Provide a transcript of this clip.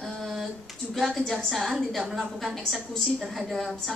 Juga kejaksaan tidak melakukan eksekusi terhadap.